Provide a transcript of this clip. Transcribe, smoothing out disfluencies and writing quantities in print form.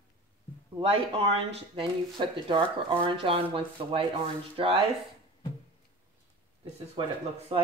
Light orange, then you put the darker orange on once the light orange dries. This is what it looks like.